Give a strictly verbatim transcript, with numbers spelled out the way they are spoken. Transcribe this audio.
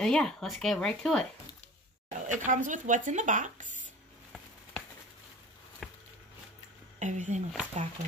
So yeah, let's get right to it. It comes with what's in the box. Everything looks backwards.